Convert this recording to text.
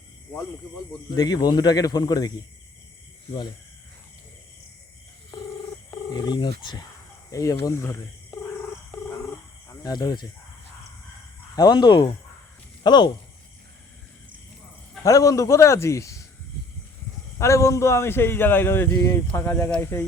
বল, মুখে বল বন্ধু। দেখি বন্ধুটাকে একটু ফোন করে দেখি কি বলে। রিং হচ্ছে, এই যে বন্ধু ধরবে। হ্যাঁ ধরেছে। হ্যাঁ বন্ধু, হ্যালো। আরে বন্ধু কোথায় আছিস? আরে বন্ধু আমি সেই জায়গায় রয়েছি, এই ফাঁকা জায়গায়, সেই।